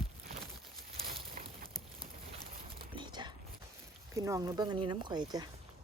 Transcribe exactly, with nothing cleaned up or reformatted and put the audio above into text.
นี่จ้ะ พี่น้องเนาะเบิ่งอันนี้น้ำข่อยจ้ะ